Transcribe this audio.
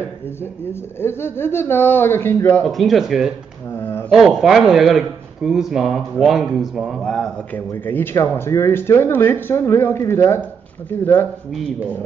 Is it? Is it? Is it? Is it? No, I got Kingdra. Oh, Kingdra's good. Oh, finally, I got a Guzma. One Guzma. Wow. Okay, we each got one. So you're still in the lead. Still in the lead. I'll give you that. I'll give you that. Weevil.